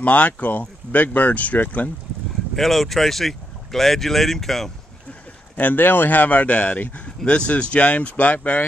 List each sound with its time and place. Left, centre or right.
0.0 s speech: left
2.5 s speech: centre
5.6 s speech: left